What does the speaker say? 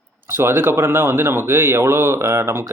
So அதுக்கப்புறம் தான் வந்து நமக்கு எவ்வளோ நமக்கு.